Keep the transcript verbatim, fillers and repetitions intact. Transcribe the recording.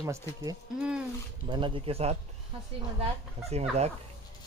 मस्ती किए बहना जी के साथ, हंसी मजाक। हंसी मजाक।